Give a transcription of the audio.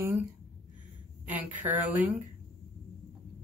And curling.